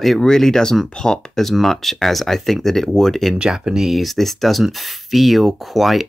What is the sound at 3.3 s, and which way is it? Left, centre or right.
Speech, centre.